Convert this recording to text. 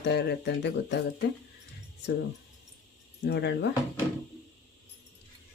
ಇರುತ್ತೆ ಅಂತ ಗೊತ್ತಾಗುತ್ತೆ. ಸೊ ನೋಡೋಣವಾ.